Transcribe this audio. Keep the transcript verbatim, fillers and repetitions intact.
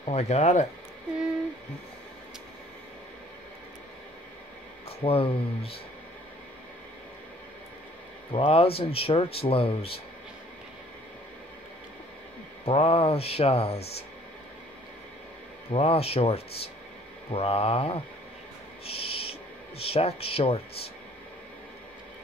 Oh, I got it. Mm. Clothes. Bras and shirts, lows. Bra shas. Bra shorts. Bra sh- shack shorts.